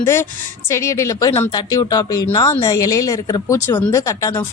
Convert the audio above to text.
செடி அடியில் போய் நம்ம தட்டி விட்டோம் அப்படின்னா அந்த இலையில இருக்கிற பூச்சி வந்து கரெக்டாக அந்த